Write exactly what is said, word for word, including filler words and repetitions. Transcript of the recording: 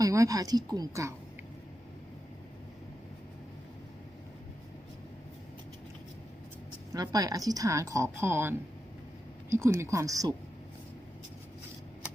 ไปไหว้พระที่กรุงเก่า แล้วไปอธิษฐานขอพร ให้คุณมีความสุข